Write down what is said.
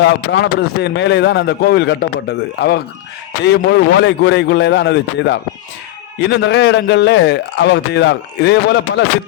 பிராண பிரதிஷ்டையின் மேலே தான் அந்த கோவில் கட்டப்பட்டது. அவர் செய்யும்போது ஓலை கூரைக்குள்ளே தான் அதை செய்தார். இன்னும் நிறைய இடங்களில் அவர் செய்தார். இதே போல பல.